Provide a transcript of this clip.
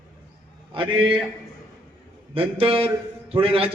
आणि नंतर थोडे.